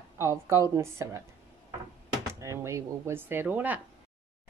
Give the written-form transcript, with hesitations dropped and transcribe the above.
of golden syrup. And we will whiz that all up.